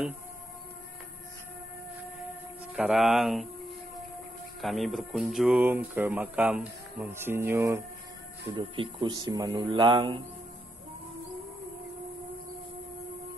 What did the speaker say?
Sekarang kami berkunjung ke makam Monsinyur Ludovicus Simanullang.